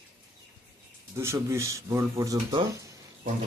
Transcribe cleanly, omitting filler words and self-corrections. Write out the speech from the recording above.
220 volt পর্যন্ত control.